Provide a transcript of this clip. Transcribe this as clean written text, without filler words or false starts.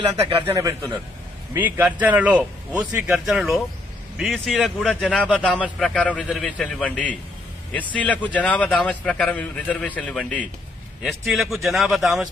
అంతా గర్జన పెడుతున్నారు. మీ గర్జనలో, ఓసీ గర్జనలో బీసీలకు కూడా జనాభా దామాష్ ప్రకారం రిజర్వేషన్లు ఇవ్వండి, ఎస్సీలకు జనాభా దామాష్ ప్రకారం రిజర్వేషన్లు ఇవ్వండి, ఎస్టీలకు జనాభా దామాష్.